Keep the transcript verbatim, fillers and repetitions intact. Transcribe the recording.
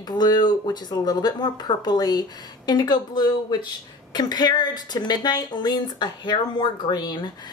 Blue, which is a little bit more purpley. Indigo Blue, which compared to Midnight leans a hair more green.